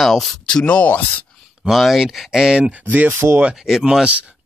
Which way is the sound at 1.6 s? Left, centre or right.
Centre.